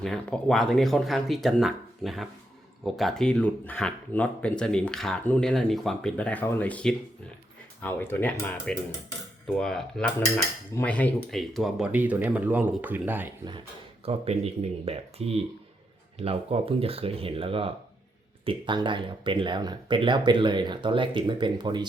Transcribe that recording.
นะเพราะวาล์วตัวนี้ค่อนข้างที่จะหนักนะครับ โอกาสที่หลุดหักน็อตเป็นสนิมขาดนู่นนี่นั่นมีความเป็นไปได้เขาเลยคิดนะเอาไอ้ตัวเนี้ยมาเป็นตัวรับน้ำหนักไม่ให้ไอ้ตัว body ตัวเนี้ยมันร่วงลงพื้นได้นะฮะก็เป็นอีกหนึ่งแบบที่ เราก็เพิ่งจะเคยเห็นแล้วก็ ติดตั้งได้แล้วเป็นแล้วนะเป็นแล้วเป็นเลยนะตอนแรกติดไม่เป็นพอดี